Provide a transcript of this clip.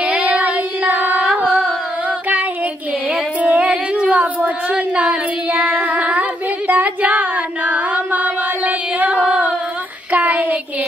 अइला हो, काहे के तेजुआ बोछिनरिया बेटा जाना मवल हो, काहे के।